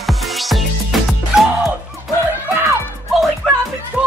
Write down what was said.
Oh, holy crap! Holy crap, it's cold!